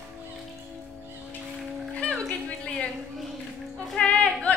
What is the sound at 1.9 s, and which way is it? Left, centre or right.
Music, centre.